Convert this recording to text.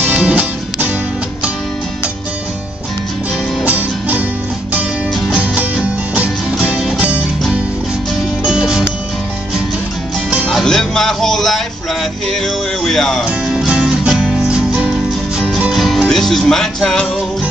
I live my whole life right here where we are. This is my town.